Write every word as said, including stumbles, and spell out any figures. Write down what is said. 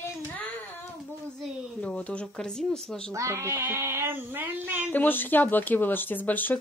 Лёва, ты уже в корзину сложил продукты? Ты можешь яблоки выложить из большой.